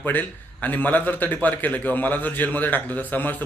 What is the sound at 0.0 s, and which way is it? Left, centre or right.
A man's voice, left.